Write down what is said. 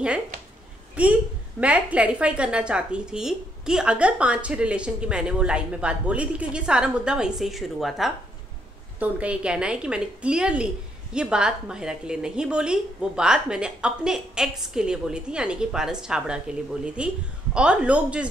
हैं कि मैं क्लैरिफाई करना चाहती थी कि अगर 5-6 रिलेशन की मैंने वो लाइव में बात बोली थी, क्योंकि सारा मुद्दा वहीं से ही शुरू हुआ था, तो उनका ये कहना है कि मैंने क्लियरली ये बात माहिरा के लिए नहीं बोली, वो बात मैंने अपने एक्स के लिए बोली थी, यानी कि पारस छाबड़ा के लिए बोली थी। और लोग जो इस